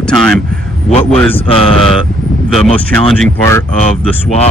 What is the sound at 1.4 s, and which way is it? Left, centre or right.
Speech, centre.